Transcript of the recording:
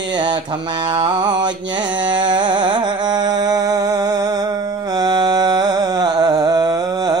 ខ្មោច។